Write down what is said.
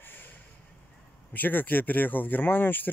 Вообще, как я переехал в Германию 4